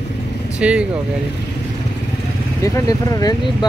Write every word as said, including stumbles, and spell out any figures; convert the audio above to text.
ठीक हो गया जी, different different rate जी।